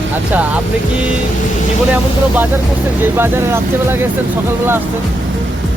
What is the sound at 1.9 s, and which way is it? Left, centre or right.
Speech, centre.